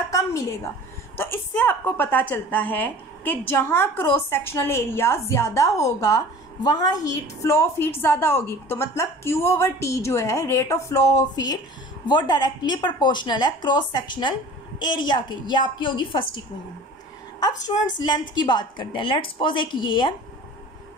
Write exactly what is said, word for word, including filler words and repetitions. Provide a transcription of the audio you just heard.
कम मिलेगा। तो इससे आपको पता चलता है कि जहां cross sectional area ज़्यादा होगा वहाँ heat flow of heat ज़्यादा होगी। तो मतलब Q over T जो है, rate of flow of heat, वो डायरेक्टली प्रोपोर्शनल है cross sectional area के। ये आपकी होगी फर्स्ट इक्वेशन। अब स्टूडेंट्स लेंथ की बात करते हैं। Let's suppose एक ये है।